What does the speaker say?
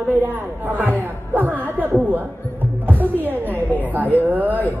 ไม่ได้ ทำไมอ่ะ ก็หาแต่ผัวก็เมียไงเมีย ไก่เอ้ย